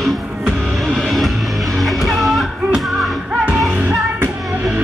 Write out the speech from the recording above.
And you're not invited.